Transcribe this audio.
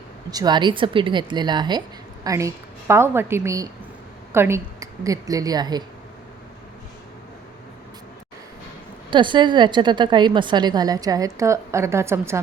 ज्वारीचं पीठ घेतलेलं आहे आणि पाव वाटी मी कणिक घेतलेली आहे. तसेच याच्यात आता काही मसाले घालायचे आहेत, तर अर्धा चमचा.